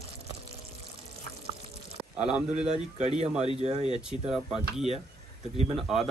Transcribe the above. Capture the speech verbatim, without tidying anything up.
अल्हम्दुलिल्लाह जी कढ़ी हमारी जो है ये अच्छी तरह पक गई है। तकरीबन आधा।